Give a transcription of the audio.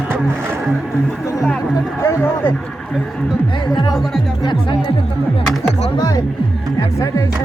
এক সাইড।